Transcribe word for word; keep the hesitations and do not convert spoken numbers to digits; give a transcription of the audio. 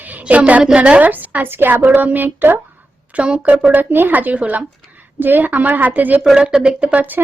এটা আপনারা আজকে আবারও আমি একটা চমৎকার প্রোডাক্ট নিয়ে হাজির হলাম। যে আমার হাতে যে প্রোডাক্টটা দেখতে পাচ্ছেন।